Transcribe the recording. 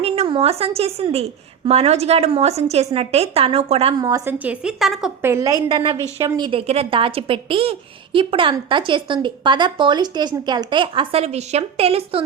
నిన్ను మోసం చేసింది. మనోజ్ గాడు మోసం చేసినట్టే తను కూడా మోసం చేసి తనకు పెళ్ళైందన్న విషయం నీ దగ్గర దాచిపెట్టి ఇప్పుడు అంతా చేస్తుంది. పద పోలీస్ స్టేషన్కి వెళ్తే అసలు విషయం తెలుస్తుంది.